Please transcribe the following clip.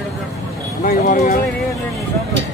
அண்ணா இங்கே பாருங்க.